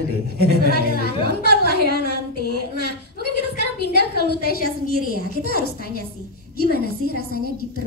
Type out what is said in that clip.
Deh. Adalah nonton lah ya nanti. Nah, mungkin kita sekarang pindah ke Lutesha sendiri ya. Kita harus tanya sih, gimana sih rasanya.